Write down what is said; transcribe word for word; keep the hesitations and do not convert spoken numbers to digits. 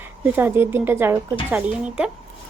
তো আজকের দিনটা যাই হোক করে চালিয়ে নিতে।